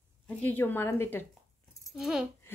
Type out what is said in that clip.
ஐயோ மறந்துட்டேன்.